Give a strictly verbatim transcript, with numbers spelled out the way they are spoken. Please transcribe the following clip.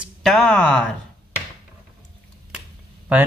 Star.